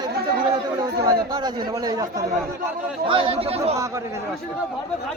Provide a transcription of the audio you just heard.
ঘুরে যেতে বলে বলছে বাজার, তার রাজি না, বলে এই রাস্তা দিয়ে যাবে। পুরো ফাঁকা করে রেখেছে রাস্তা।